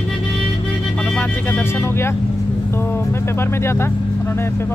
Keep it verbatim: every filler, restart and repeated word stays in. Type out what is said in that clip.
हनुमान जी का दर्शन हो गया। तो मैं पेपर में दिया था, उन्होंने पेपर।